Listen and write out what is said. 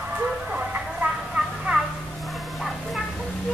ที่ศูนย์อนุรักษ์ช้างไทยกิจกรรมที่นักท่องเที่ยว